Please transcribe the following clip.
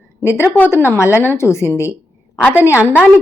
నిద్రపోతున్న మల్లన్నను చూసింది. అతని అందాన్ని.